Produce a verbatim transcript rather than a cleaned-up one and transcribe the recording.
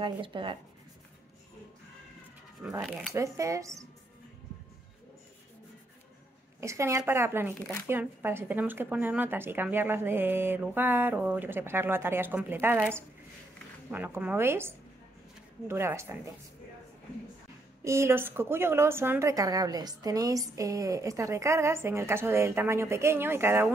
Y despegar varias veces. Es genial para planificación, para si tenemos que poner notas y cambiarlas de lugar o yo que sé, pasarlo a tareas completadas. Bueno, como veis, dura bastante. Y los Kokuyo Glow son recargables. Tenéis eh, estas recargas en el caso del tamaño pequeño y cada uno.